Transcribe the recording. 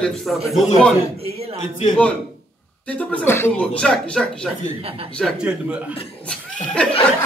Paul. Etienne. Paul. Te topesa bakombo. Jacques, Jacques, Jacques. Jacques.